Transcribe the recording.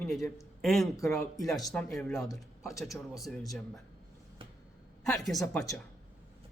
Ediyorum en kral ilaçtan evladır. Paça çorbası vereceğim ben. Herkese paça.